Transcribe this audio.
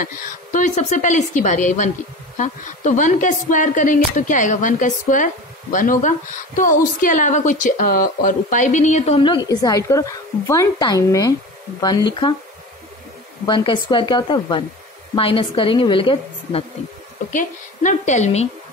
तो सबसे पहले इसकी बारी आई वन की। हाँ, तो वन का स्क्वायर करेंगे तो क्या आएगा? वन का स्क्वायर वन होगा। तो उसके अलावा कोई और उपाय भी नहीं है, तो हम लोग इसे हाइड करो। वन टाइम में वन लिखा, वन का स्क्वायर क्या होता है? वन। माइनस करेंगे, will get nothing. Okay, now tell me.